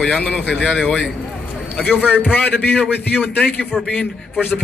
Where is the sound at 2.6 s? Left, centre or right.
Left.